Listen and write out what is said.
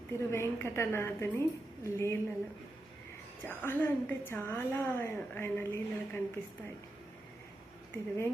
తిరువేంకటనాథుని లీలలు చాలా అంటే చాలా ఆయన లీలలు కనిపిస్తాయి.